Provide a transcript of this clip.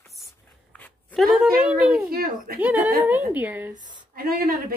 The little They were really reindeer. cute. Yeah, the little reindeers. I know you're not a big